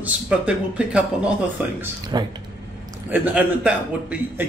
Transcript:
But they will pick up on other things. Right. And that would be a